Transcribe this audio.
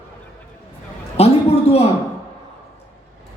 Alipurduar.